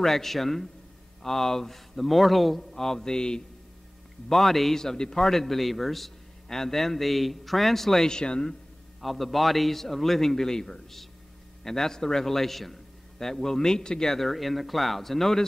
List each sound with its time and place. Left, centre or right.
0.0 s a man's voice: centre
4.3 s a man's voice: centre
5.2 s a man's voice: centre
8.1 s speech: left
9.0 s a man's voice: centre